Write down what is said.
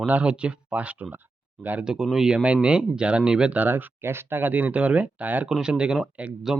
ওনার হচ্ছে first owner. গাড়িতে কোনো ইএমআই নেই, যারা নেবে তারা ক্যাশ টাকা দিয়ে নিতে পারবে। টায়ার কন্ডিশন দেখে নাও, একদম।